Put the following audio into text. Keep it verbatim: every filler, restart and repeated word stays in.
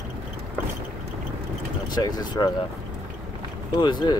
Now check this right out. Who is this?